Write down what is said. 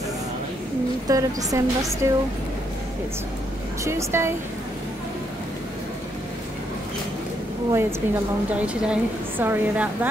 3rd of December still. It's Tuesday. Boy, it's been a long day today. Sorry about that.